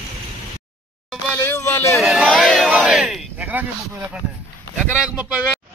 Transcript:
ఇవ్వాలి, ఇవ్వాలి. ఎకరాకి 30,000. ఎకరాకి 30,000.